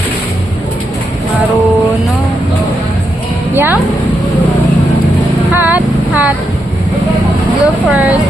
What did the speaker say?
Marunong. Yum? Hot, hot. Blue first.